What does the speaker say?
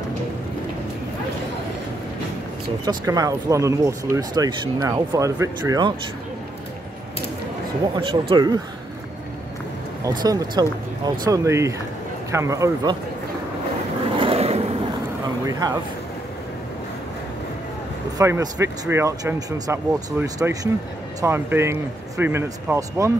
So I've just come out of London Waterloo Station now via the Victory Arch. So what I shall do, I'll turn the camera over, and we have the famous Victory Arch entrance at Waterloo Station, time being 3 minutes past 1.